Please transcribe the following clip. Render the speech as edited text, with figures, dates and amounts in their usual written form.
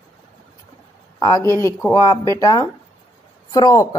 आगे लिखो आप बेटा फ्रॉक।